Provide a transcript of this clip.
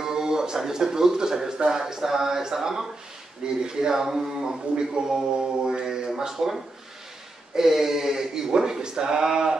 Salió este producto, salió esta gama dirigida a un público más joven. Y bueno, y que está.